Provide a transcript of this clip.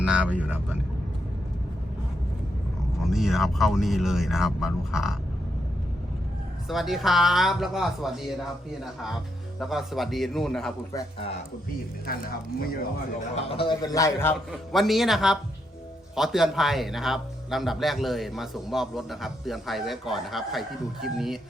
นาไปอยู่นะครับตอนนี้ อ๋อนี่นะครับเข้านี่เลยนะครับมาลูกค้า สวัสดีครับ แล้วก็สวัสดีนะครับพี่นะครับ แล้วก็สวัสดีนู่นนะครับ คุณแฟคุณพี่อีกหนึ่งท่านนะครับ ไม่เยอะมาก ไม่เป็นไรครับ วันนี้นะครับ ขอเตือนภัยนะครับลำดับแรกเลยมาส่งมอบรถนะครับ เตือนภัยไว้ก่อนนะครับ ใครที่ดูคลิปนี้